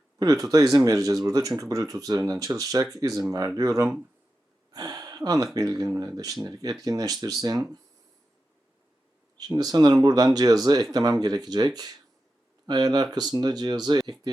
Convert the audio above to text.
Bluetooth'a izin vereceğiz burada. Çünkü Bluetooth üzerinden çalışacak. İzin ver diyorum. Anlık bildirimleri de şimdilik etkinleştirsin. Şimdi sanırım buradan cihazı eklemem gerekecek. Ayarlar kısmında cihazı ekle.